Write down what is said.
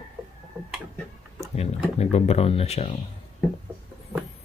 Yan, nagba-brown na siya. Oh.